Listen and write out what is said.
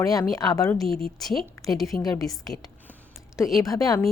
পরে আমি আবারও দিয়ে দিচ্ছি lady finger biscuit. তো এভাবে আমি